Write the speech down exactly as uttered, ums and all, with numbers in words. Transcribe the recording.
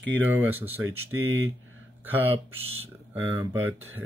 S S H D, CUPS, um, but